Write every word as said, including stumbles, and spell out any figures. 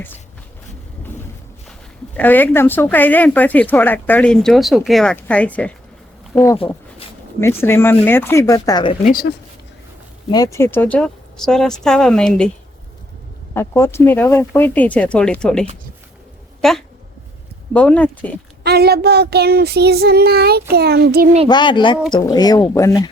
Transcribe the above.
હવે એકદમ સુકાઈ જાય ને પછી થોડાક તળીને જોશું કેવાક થાય છે. ઓહો, મિશ્રી મને મેથી બતાવે. મિશુ, મેથી તો જો સરસ થવા માંડી. આ કોથમીર હવે ફૂટી છે થોડી થોડી, કા બહુ નથી. આ લગભગ એનું સીઝન ના આવે કે આમ ધીમે વાર લાગતું હોય એવું બને.